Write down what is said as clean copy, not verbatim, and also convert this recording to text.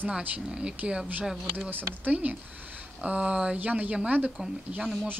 Значення, яке вже вводилося дитині. Я не є медиком, я не можу.